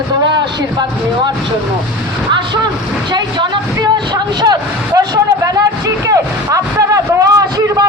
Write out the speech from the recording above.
দোয়া আশীর্বাদ নেওয়ার জন্য। আসুন, সেই জনপ্রিয় সাংসদ প্রসূন ব্যানার্জিকে আপনারা দোয়া আশীর্বাদ।